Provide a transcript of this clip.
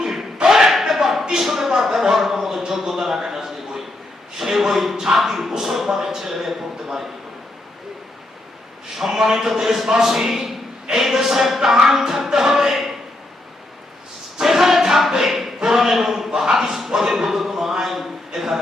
Toilet paper, tissue paper ব্যবহার করার মতো যোগ্যতা রাখে না সেই বই। সেই বই জাতির মুসলমানের ছেলে মেয়ে পড়তে পারে কি করে? সম্মানিত দেশবাসী, এই দেশে একটা আইন থাকতে হবে, যেখানে থাকবে কোরআন এবং হাদিস বহির্ভূত কোনো আইন এখানে।